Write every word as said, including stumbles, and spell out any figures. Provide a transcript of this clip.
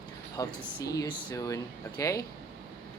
Hope to see you soon, okay?